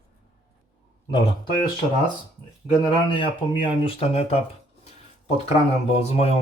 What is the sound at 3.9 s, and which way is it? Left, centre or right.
Speech, left.